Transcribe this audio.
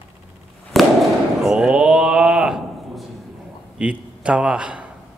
おお、いったわ。